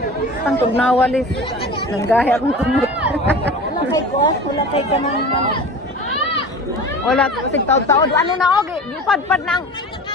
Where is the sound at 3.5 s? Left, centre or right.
Centre.